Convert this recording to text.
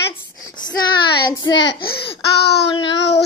That sucks. Oh no.